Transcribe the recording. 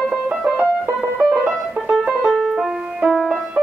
(no speech)